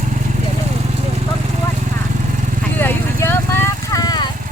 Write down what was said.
เหลือหนึ่งต้นท้วนค่ะ เหลืออยู่เยอะมากค่ะ